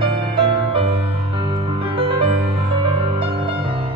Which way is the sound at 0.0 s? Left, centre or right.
Centre.